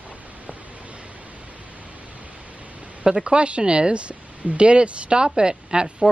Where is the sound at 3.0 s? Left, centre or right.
Right.